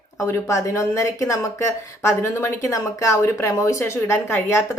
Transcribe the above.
ആ ഒരു 11:30-ക്ക് നമുക്ക് 11 മണിക്ക് നമുക്ക് ആ ഒരു പ്രമോ വിശേഷം ഇടാൻ കഴിയാത്തത്.